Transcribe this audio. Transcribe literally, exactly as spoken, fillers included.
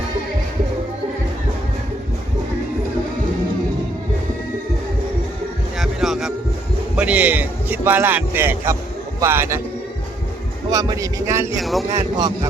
เนี่ยพี่น้องครับ เมื่อนี้คิดว่าร้านแตกครับ ผมว่านะ เพราะว่าเมื่อนี้มีงานเลี้ยงโรงงานพร้อมครับ